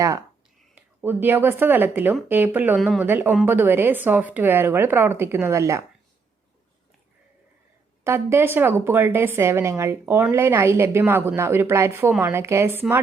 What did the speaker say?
ഉദ്യോഗസ്ഥ തലത്തിലും ഏപ്രിൽ 1 മുതൽ 9 വരെ സോഫ്റ്റ്വെയറുകൾ പ്രവർത്തിക്കുന്നതല്ല. തദ്ദേശ വകുപ്പുകളുടെ സേവനങ്ങൾ ഓൺലൈനായി ലഭ്യമാകുന്ന ഒരു പ്ലാറ്റ്ഫോമാണ് കെ-സ്മാർട്ട്.